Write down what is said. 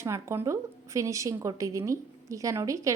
ಮಾಡಿಕೊಂಡು ಫಿನಿಶಿಂಗ್ ಕೊಟ್ಟಿದ್ದೀನಿ. ಈಗ ನೋಡಿ.